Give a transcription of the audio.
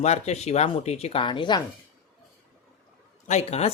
सोमवारच्या शिवामुठीची कहाणी सांग. ऐका.